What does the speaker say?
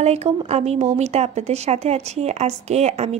আলাইকুম, আমি মৌমিতা আপনাদের সাথে আছি। আজকে আমি